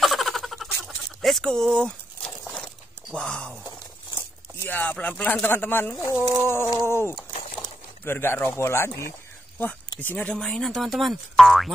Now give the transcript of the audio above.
Let's go. Wow. Iya, pelan-pelan teman-teman. Wow. Biar gak roboh lagi. Wah, di sini ada mainan teman-teman.